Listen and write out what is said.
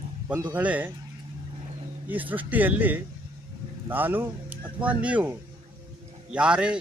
ಬಂಧುಗಳೇ, ಈ ಸೃಷ್ಟಿಯಲ್ಲಿ ನಾನು ಅಥವಾ ನೀವು ಯಾರೇ.